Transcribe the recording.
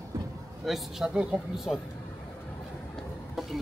Ey, Chapeau, come from this side.